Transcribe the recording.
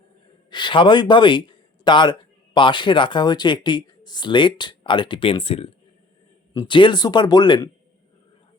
স্বাভাবিকভাবেই তার পাশে রাখা হয়েছে একটি স্লেট আর একটি pencil. Jail super বললেন,